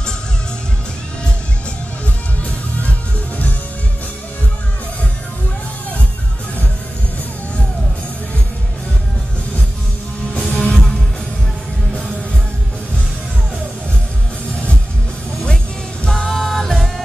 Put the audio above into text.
We keep falling.